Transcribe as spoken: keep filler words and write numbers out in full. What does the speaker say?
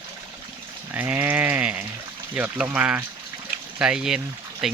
นี่ หยดลงมา ใจเย็น